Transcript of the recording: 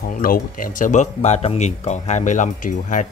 Không đủ thì em sẽ bớt 300.000 còn 25 triệu.